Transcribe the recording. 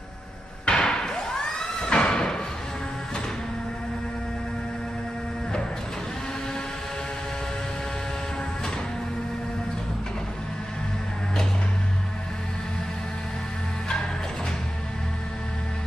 (no speech)